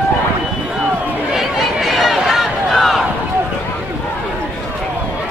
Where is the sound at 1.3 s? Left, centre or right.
Centre.